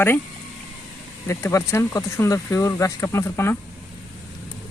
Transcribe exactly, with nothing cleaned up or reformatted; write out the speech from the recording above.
দেখতে পাচ্ছেন কত সুন্দর পিওর ঘাস কাপ মাছের পোনা।